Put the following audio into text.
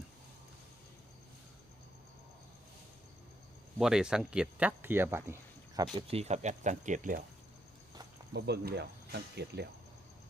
บ่ได้สังเกตจักเทียบัดนี้ครับ FC ครับแอดสังเกตแล้ว มาเบิ่งแล้วสังเกตแล้ว